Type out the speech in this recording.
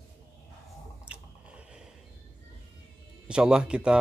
Insyaallah kita